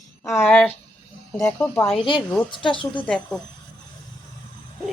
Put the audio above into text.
আর দেখো বাইরের রোদটা শুধু দেখো।